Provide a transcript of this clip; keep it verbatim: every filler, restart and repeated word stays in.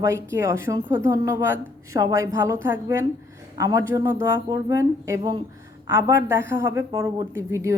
সবাইকে অসংখ্য ধন্যবাদ। সবাই ভালো থাকবেন, আমার জন্য দোয়া করবেন এবং আবার দেখা হবে পরবর্তী ভিডিও।